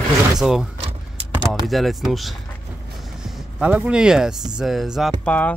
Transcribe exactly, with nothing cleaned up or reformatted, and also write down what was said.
Zapasową. O, widelec, nóż. Ale ogólnie jest zapas.